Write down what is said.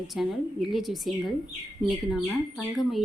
Channel village விஷயங்கள். இன்றைக்கி நாம் தங்கமயில்.